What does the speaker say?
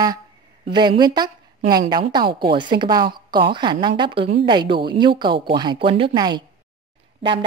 Về nguyên tắc, ngành đóng tàu của Singapore có khả năng đáp ứng đầy đủ nhu cầu của hải quân nước này. Đàm.